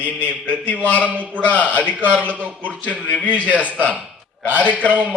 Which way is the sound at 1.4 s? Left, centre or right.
Left.